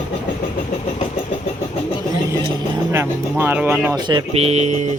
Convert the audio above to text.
એમને મારવાનો છે પીસ.